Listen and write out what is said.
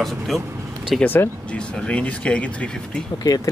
सकते हो। ठीक है सर। जी सर, रेंज इसकी आएगी 350। ओके।